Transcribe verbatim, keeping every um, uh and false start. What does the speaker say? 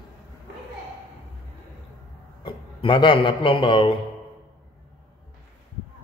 Madam, na plumber o.